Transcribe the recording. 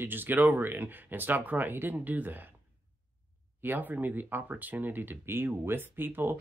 Just get over it and stop crying. He didn't do that. He offered me the opportunity to be with people.